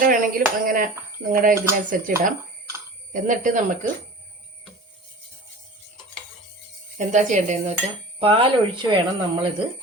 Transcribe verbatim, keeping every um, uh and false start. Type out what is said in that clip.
വേണമെങ്കിലും അങ്ങനെ നിങ്ങളുടെ ഇതിനനുസരിച്ച് ഇടാം. എന്നിട്ട് നമുക്ക് എന്താ ചെയ്യേണ്ടതെന്ന് വെച്ചാൽ പാലൊഴിച്ച് വേണം നമ്മളിത്.